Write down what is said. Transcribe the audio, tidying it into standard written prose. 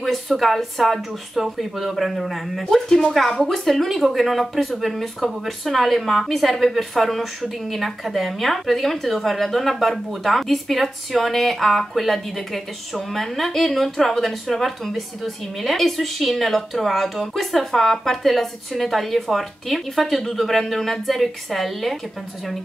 Questo calza giusto, quindi potevo prendere un M. Ultimo capo, questo è l'unico che non ho preso per mio scopo personale, ma mi serve per fare uno shooting in accademia. Praticamente devo fare la donna barbuta di ispirazione a quella di The Greatest Showman e non trovavo da nessuna parte un vestito simile e su Shein l'ho trovato. Questa fa parte della sezione taglie forti, infatti ho dovuto prendere una 0XL, che penso sia un